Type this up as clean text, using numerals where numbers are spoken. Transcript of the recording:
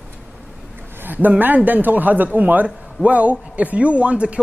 The man then told Hazrat Umar, well, if you want to kill